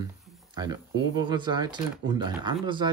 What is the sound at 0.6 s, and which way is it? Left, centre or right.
Speech, centre.